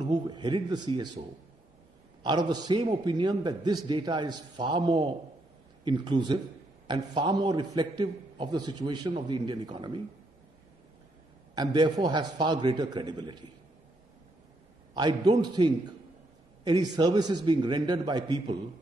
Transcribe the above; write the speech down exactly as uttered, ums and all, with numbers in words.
Who headed the C S O are of the same opinion that this data is far more inclusive and far more reflective of the situation of the Indian economy and therefore has far greater credibility. I don't think any service is being rendered by people.